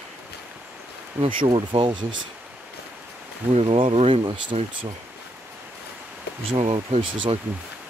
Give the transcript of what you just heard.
I'm not sure where the falls is. We had a lot of rain last night, so there's not a lot of places I can